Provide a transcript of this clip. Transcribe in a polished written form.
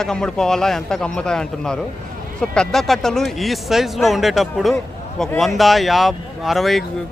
అమ్ముడు పోవాలా, ఎంత అమ్ముతాయి అంటున్నారు. సో పెద్ద కట్టలు ఈ సైజులో ఉండేటప్పుడు ఒక 100, 50, 60.